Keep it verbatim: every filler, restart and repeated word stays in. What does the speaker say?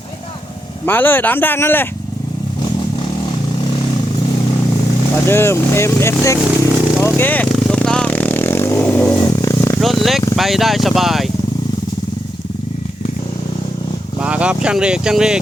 มาเลยตามทางนั้นเลย ประเดิม เอ็ม เอส เอ็กซ์ โอเคถูกต้อง รถเล็กไปได้สบาย มาครับช่างเรกช่างเรก